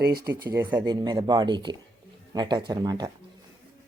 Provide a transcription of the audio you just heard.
Restitch చేసా దీని మీద బాడీకి అటాచ్ అనమాట.